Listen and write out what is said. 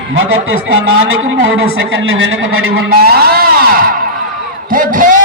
మొదటి స్థానానికి 3 సెకండ్లు వెనుకబడి ఉన్నా.